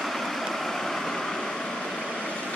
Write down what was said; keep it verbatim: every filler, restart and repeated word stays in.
(no speech)